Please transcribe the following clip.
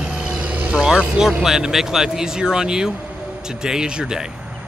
For our floor plan to make life easier on you, today is your day.